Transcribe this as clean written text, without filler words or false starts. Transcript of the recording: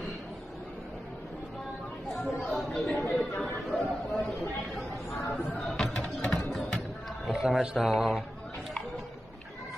ごちそうさまでした。